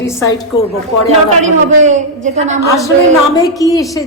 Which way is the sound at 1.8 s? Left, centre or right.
Right.